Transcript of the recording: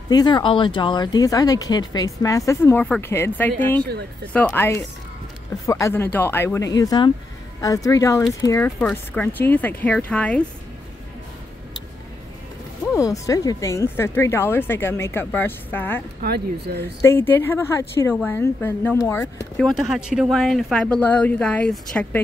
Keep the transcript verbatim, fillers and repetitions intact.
These are all a dollar. These are the kid face masks. This is more for kids, I think. They actually, like, fit so I, for as an adult, I wouldn't use them. Uh, three dollars here for scrunchies, like hair ties. Oh, Stranger Things. They're three dollars, like a makeup brush fat. I'd use those. They did have a hot Cheeto one, but no more. If you want the hot Cheeto one, Five Below, you guys check big.